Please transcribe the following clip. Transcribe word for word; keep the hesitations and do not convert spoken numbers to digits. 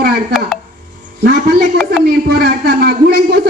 పోరాడతా, నా పల్లె కోసం నేను పోరాడతా, నా గూడెం కోసం.